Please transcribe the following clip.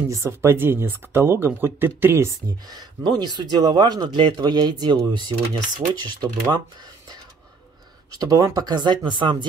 Несовпадение с каталогом, хоть ты тресни. Но не суть дела важно, для этого я и делаю сегодня свотчи, чтобы вам показать на самом деле.